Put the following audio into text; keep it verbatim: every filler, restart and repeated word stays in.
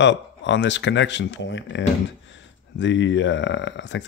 Up on this connection point, and the uh, I think